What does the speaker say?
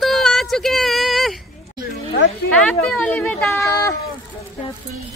तो आ चुके हैं। हैप्पी होली बेटा।